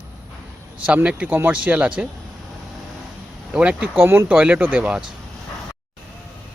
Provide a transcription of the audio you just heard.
সামনে একটি কমার্শিয়াল আছে এবং একটি কমন টয়লেটও দেওয়া আছে।